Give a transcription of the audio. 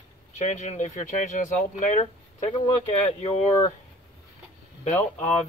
If you're changing this alternator, take a look at your belt of